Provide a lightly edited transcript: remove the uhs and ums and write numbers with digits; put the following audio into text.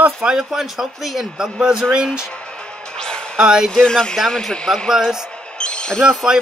Fire Punch, hopefully in Bug Buzz range. I did enough damage with Bug Buzz. I do have Fire